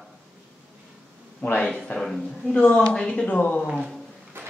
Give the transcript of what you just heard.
Mulai seru nih. Ayo dong, kayak gitu dong.